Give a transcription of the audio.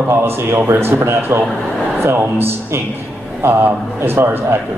Policy over at Supernatural Films, Inc., as far as actors.